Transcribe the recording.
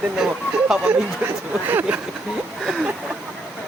No, Papa Video.